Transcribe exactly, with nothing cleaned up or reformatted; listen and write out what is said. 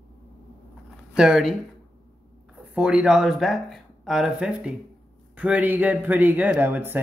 thirty, forty dollars back out of fifty. Pretty good, pretty good, I would say.